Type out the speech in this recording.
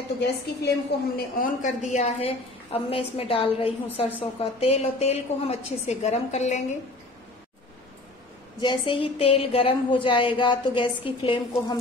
तो गैस की फ्लेम को हमने ऑन कर दिया है। अब मैं इसमें डाल रही हूँ सरसों का तेल और तेल को हम अच्छे से गर्म कर लेंगे। जैसे ही तेल गर्म हो जाएगा तो गैस की फ्लेम को हम